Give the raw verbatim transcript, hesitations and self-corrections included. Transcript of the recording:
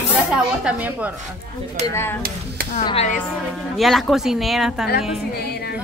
Gracias a vos también por... De nada. Ah, y a las cocineras también. A las cocineras.